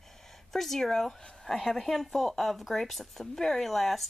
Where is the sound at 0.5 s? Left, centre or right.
Centre.